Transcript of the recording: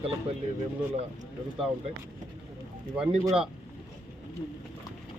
కలపల్లి, వెమ్నూల జరుగుతూ ఉంటాయి. ఇవన్నీ కూడా.